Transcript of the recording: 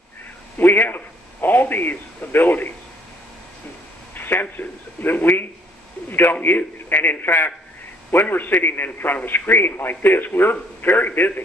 We have all these abilities, senses that we don't use. And in fact, when we're sitting in front of a screen like this, we're very busy.